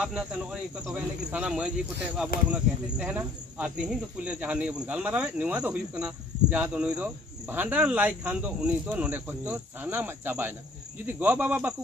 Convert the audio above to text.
ᱨᱮᱱᱟᱜ ᱛᱮ ᱱᱚᱜᱼᱚᱭ ᱱᱤᱝᱠᱟᱹ ᱛᱚᱵᱮ ᱟᱹᱱᱤᱡ ᱜᱮ ᱥᱟᱱᱟᱢ ᱢᱟᱹᱡᱷᱤ ᱠᱚᱴᱷᱮᱱ ᱟᱵᱚᱣᱟᱜ ᱚᱱᱟ ᱠᱮᱴᱮᱡ ᱛᱟᱦᱮᱱᱟ᱾ ᱟᱨ ᱛᱮᱦᱮᱧ ᱫᱚ ᱯᱩᱭᱞᱟᱹ ᱡᱟᱦᱟᱸ ᱱᱤᱭᱟᱹ ᱵᱚᱱ ᱜᱟᱞᱢᱟᱨᱟᱣᱮᱫ, ᱱᱚᱣᱟ ᱫᱚ ᱦᱩᱭᱩᱜ ᱠᱟᱱᱟ ᱡᱟᱦᱟᱸ ᱫᱚ ᱱᱩᱭ ᱫᱚ ᱵᱷᱟᱸᱰᱟᱱ ᱞᱟᱭ ᱠᱷᱟᱱ ᱫᱚ ᱩᱱᱤ ᱫᱚ ᱱᱚᱰᱮ ᱠᱷᱚᱡ ᱫᱚ ᱥᱟᱱᱟᱢᱟᱜ ᱪᱟᱵᱟᱭᱮᱱᱟ᱾ ᱡᱩᱫᱤ ᱜᱚ ᱵᱟᱵᱟ ᱵᱟᱠᱚ